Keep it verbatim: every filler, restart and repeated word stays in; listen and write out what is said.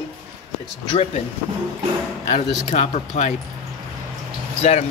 It's dripping out of this copper pipe. Is that amazing?